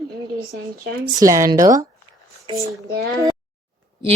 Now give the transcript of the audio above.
Dissension, slander. Slander.